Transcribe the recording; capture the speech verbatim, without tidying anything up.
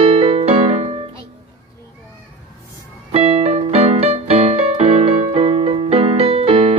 Ay, three lang.